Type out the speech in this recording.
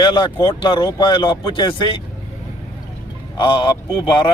వేల కోట్ల రూపాయలు అప్పు చేసి ఆ అప్పు భారాన్ని.